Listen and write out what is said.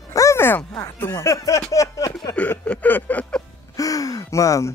É mesmo. Ah, toma. Mano.